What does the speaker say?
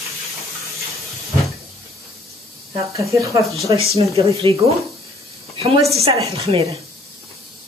هاكا ثير خوات جغي السمن غي فريغو حمواز تسالح الخميره.